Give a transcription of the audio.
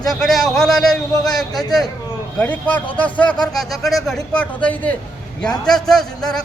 त्यांच्याकडे अहवाल आले विभाग आयुक्ताचे, घडीक पाठवता सहकार खात्याकडे, घडीक पाठवता इथे यांच्याच तहसीलदार.